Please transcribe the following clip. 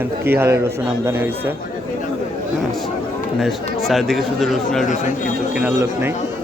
কি হারে রসুন আমদানি হয়েছে, হ্যাঁ, মানে চারিদিকে শুধু রসুন আর রসুন, কিন্তু কেনার লোক নেই।